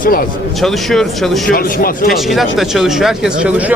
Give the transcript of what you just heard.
Lazım. Çalışıyoruz, çalışıyoruz. Teşkilat da çalışıyor, herkes çalışıyor.